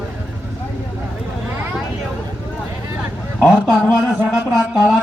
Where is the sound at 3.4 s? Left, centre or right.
Centre.